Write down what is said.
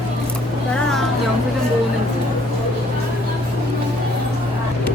짜라랑 영수증 모으는 중.